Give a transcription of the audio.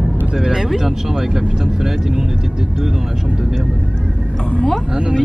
Toi t'avais la putain de chambre avec la putain de fenêtre et nous on était peut-être deux dans la chambre de merde. Moi? Ah non, non.